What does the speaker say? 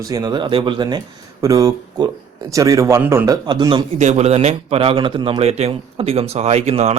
ചെയ്യുന്നത്. അതേപോലെ തന്നെ ഒരു ചെറിയൊരു വണ്ടുണ്ട്, അതും ഇതേപോലെ തന്നെ പരാഗണത്തിന് നമ്മളെ ഏറ്റവും അധികം സഹായിക്കുന്നതാണ്.